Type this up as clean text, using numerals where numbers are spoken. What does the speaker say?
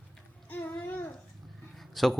So.